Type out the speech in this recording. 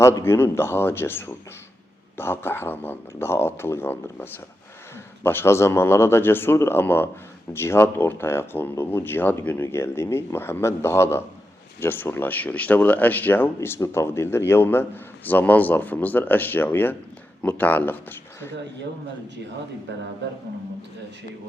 Günü daha cesurdur. Daha kahramandır, daha atılgandır mesela. Başka zamanlarda da cesurdur ama cihat ortaya kondu mu, cihad günü geldi mi Muhammed daha da cesurlaşıyor. İşte burada eşce'u ismi tafdildir. Yevme zaman zarfımızdır. Eşce'u'ya müteallıktır. Mesela yevmel cihadi beraber onun şey.